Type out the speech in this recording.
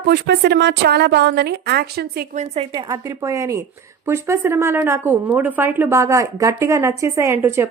Pushpa cinema చాలా బాగుందని, action sequence అయితే అదిరిపోయాయని, పుష్ప సినిమాలో నాకు 3 ఫైట్లు బాగా గట్టిగా నచ్చేసాయి అంటూ.